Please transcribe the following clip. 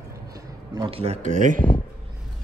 Not lekker, eh?